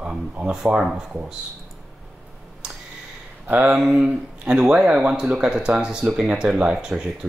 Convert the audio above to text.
On a farm, of course. And the way I want to look at the tongues is looking at their life trajectory.